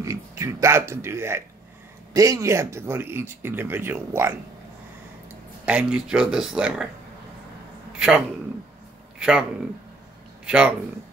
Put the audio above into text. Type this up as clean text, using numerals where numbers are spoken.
You choose not to do that. Then you have to go to each individual one. And you throw this lever. Chung, chung, chung.